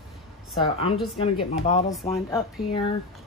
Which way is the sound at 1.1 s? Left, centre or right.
Centre.